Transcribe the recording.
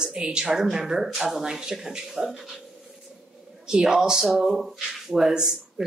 A charter member of the Lancaster Country Club. He also was